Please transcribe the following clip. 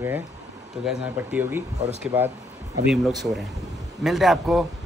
गए तो गैस हमारी पट्टी होगी और उसके बाद अभी हम लोग सो रहे हैं। मिलते हैं आपको।